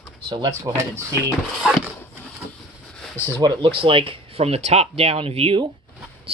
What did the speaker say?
So let's go ahead and see. This is what it looks like from the top-down view.